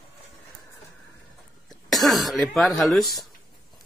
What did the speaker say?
Lebar, halus.